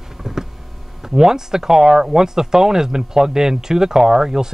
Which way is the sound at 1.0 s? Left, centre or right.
Centre.